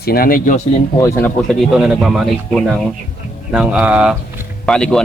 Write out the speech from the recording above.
Si Nanay Jocelyn po, isa na po siya dito na nagmamanage po ng paliguan.